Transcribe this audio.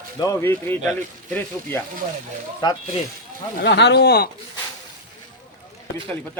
10, 20, 30, 40, 30 રૂપિયા, 7 30. હાલો, સારું. 45, 50.